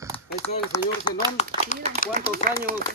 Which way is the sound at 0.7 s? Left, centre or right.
Centre.